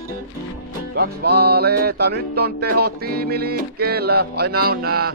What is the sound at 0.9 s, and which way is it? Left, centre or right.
Music, right.